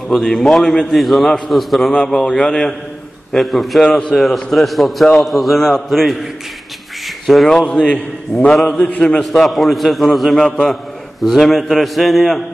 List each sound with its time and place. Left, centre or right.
0.1 s a man's voice: centre
7.2 s a man's voice: centre; by 9.0 s left
9.2 s a man's voice: centre